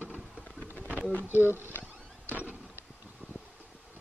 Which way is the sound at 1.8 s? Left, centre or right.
Right.